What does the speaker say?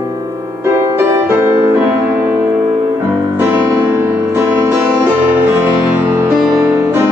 (no speech)